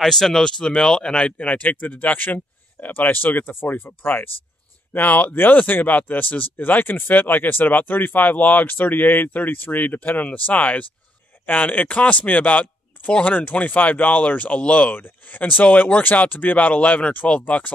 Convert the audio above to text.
I send those to the mill and I take the deduction, but I still get the 40-foot price. Now, the other thing about this is I can fit, like I said, about 35 logs, 38, 33, depending on the size. And it costs me about $425 a load. And so it works out to be about 11 or 12 bucks.